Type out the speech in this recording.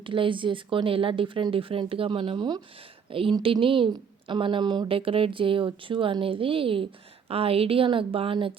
Utilise చేసుకొని ఎలా different డిఫరెంట్గా మనము ఇంటిని మనము డెకరేట్ చేయవచ్చు అనేది ఆ ఐడియా నాకు బాగా నచ్చింది.